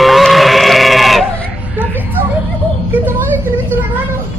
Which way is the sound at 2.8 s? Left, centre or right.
Right.